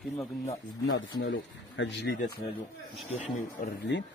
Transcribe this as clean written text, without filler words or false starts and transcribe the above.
كما قلنا زدنا ضفنا له هاد الجليدات هادو باش كيحميو الرجلين.